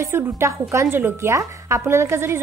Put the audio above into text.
দুটা শুকান জলকীয়া। আপোনালোকে যদি